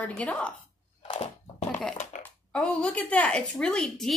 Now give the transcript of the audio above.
To get off. Okay. Oh, look at that. It's really deep.